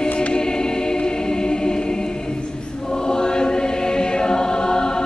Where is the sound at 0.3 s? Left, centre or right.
Left.